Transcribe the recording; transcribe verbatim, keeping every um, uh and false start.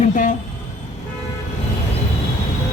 ఉంటా.